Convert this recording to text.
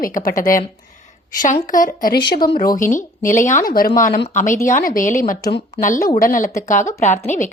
வைக்கப்பட்டது. சங்கர், ரிஷபம் ரோஹிணி நிலையான வருமானம், அமைதியான வேலை மற்றும் நல்ல உடல்நலத்துக்காக பிரார்த்தனை.